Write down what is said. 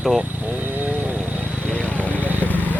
โตะโอ้ โอเคครับผม